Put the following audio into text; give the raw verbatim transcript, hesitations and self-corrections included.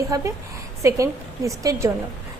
হবে সেকেন্ড লিস্টের জন্য।